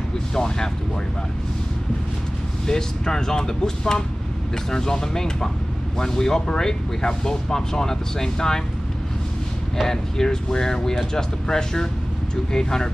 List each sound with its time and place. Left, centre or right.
0.3 s speech: centre
2.6 s speech: centre
9.8 s speech: centre